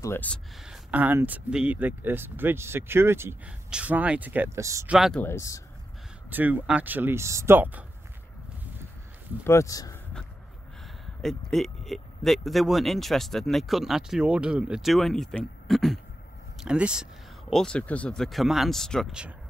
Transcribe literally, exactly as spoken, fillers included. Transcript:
And the, the uh, bridge security tried to get the stragglers to actually stop, but it, it, it, they, they weren't interested, and they couldn't actually order them to do anything. And this also because of the command structure.